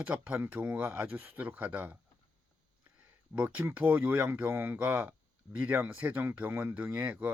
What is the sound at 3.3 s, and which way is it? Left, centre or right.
Speech, centre.